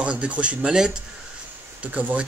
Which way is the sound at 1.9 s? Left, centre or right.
Right.